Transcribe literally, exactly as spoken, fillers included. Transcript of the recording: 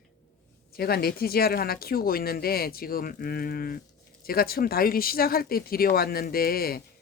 제가 레티지아를 하나 키우고 있는데 지금 음 제가 처음 다육이 시작할 때 들여왔는데.